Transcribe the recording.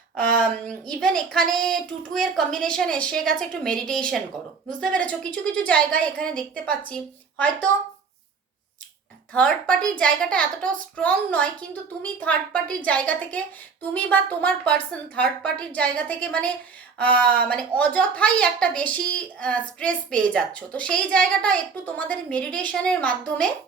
Even এখানে 2-2 এর combination এসে গেছে, একটু মেডিটেশন করো, বুঝতে পেরেছো? কিছু কিছু জায়গায় এখানে দেখতে পাচ্ছি হয়তো থার্ড পার্টির জায়গাটা এতটাও স্ট্রং নয়, কিন্তু তুমি থার্ড পার্টির জায়গা থেকে, তুমি বা তোমার পার্সন থার্ড পার্টির জায়গা থেকে মানে অযথাই একটা বেশি স্ট্রেস পেয়ে যাচ্ছ। তো সেই জায়গাটা একটু তোমাদের মেডিটেশনের মাধ্যমে।